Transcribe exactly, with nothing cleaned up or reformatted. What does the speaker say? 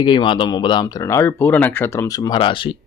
மாதம் ஒன்பதாம் திருநாள், பூர நட்சத்திரம், சிம்மராசி.